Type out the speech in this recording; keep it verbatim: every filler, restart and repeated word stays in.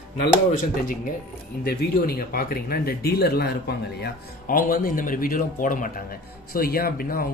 நல்ல ஒரு விஷயம் தெரிஞ்சுக்கங்க, இந்த வீடியோ நீங்கள் பார்க்குறீங்கன்னா இந்த டீலர்லாம் இருப்பாங்க இல்லையா, அவங்க வந்து இந்த மாதிரி வீடியோலாம் போட மாட்டாங்க. ஸோ ஏன் அப்படின்னா அவங்க